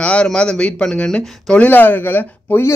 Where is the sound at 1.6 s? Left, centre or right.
Left.